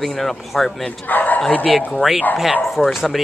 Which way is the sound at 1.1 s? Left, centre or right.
Left.